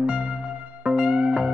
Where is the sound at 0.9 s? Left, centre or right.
Centre.